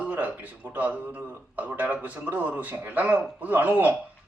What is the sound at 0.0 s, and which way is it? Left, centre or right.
A man's voice, centre.